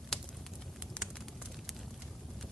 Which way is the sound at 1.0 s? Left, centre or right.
Left.